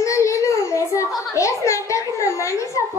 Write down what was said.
लिनुहुनेछ। Yes नाटकमा मानिस।